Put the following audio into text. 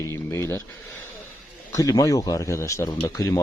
Beyler. Klima yok arkadaşlar bunda. Klima.